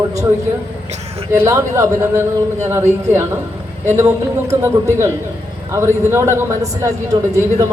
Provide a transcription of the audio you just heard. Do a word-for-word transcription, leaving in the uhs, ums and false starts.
Road ഷോയ്ക്ക് എല്ലാവിധ അഭിനന്ദനങ്ങളും ഞാൻ അറിയിക്കുകയാണ്. എന്റെ മുമ്പിൽ നിൽക്കുന്ന കുട്ടികൾ, അവർ ഇതിനോടകം മനസ്സിലാക്കിയിട്ടുണ്ട് ജീവിതം.